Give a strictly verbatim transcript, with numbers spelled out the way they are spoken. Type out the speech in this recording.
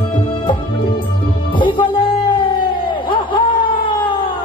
কি বলে? হা হা।